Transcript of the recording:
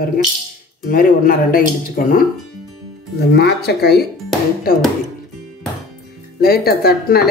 பாருங்க, இந்த மாதிரி ஒன்றா ரெண்டாக இடிச்சுக்கணும். இந்த மாச்சக்காய் லைட்டாக ஊற்றி லைட்டாக தட்டினாலே.